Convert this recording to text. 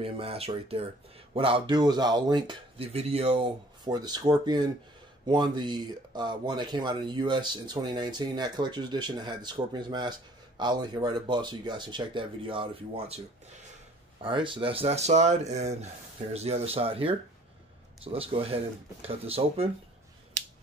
Mask right there. What I'll do is I'll link the video for the Scorpion one, the one that came out in the US in 2019, that collector's edition that had the Scorpion's mask. I'll link it right above so you guys can check that video out if you want to. All right, so that's that side, and here's the other side here. So let's go ahead and cut this open.